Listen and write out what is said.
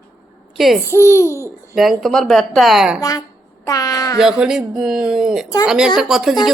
কে? ব্যাং তোমার ব্যাটটা। যখনই আমি একটা কথা জিজ্ঞেস।